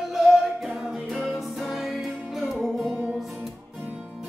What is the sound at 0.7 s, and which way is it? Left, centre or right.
Music, centre.